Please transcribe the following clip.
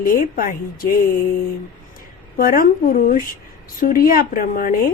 पाहिजे. परमपुरुष सूर्याप्रमाणे.